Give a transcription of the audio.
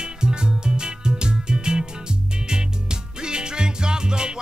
We drink of the